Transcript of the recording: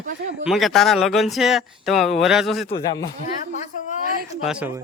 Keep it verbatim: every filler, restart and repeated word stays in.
મને કે તારા લગન છે તો વરાજો છે, તું જામ પાછો.